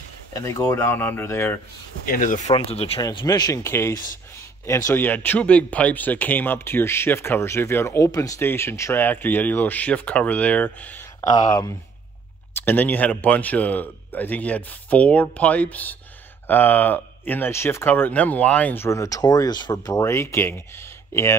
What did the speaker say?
And they go down under there into the front of the transmission case. And so you had two big pipes that came up to your shift cover. So if you had an open station tractor, you had your little shift cover there. And then you had a bunch of, I think you had four pipes in that shift cover. And them lines were notorious for breaking. And